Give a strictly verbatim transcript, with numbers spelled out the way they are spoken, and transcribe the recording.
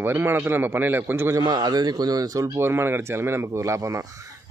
வருமானத்தில் நம்ம பண்ணையில் கொஞ்சம் கொஞ்சமாக அது கொஞ்சம் கொஞ்சம் சொல்ப வருமானம் கிடைச்சாலுமே நமக்கு ஒரு லாபம் தான்.